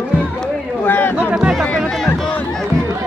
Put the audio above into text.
No te metas, pero no te metas.